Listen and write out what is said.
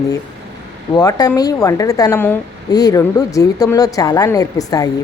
ఓటమి, ఒంటరితనము ఈ రెండు జీవితంలో చాలా నేర్పిస్తాయి.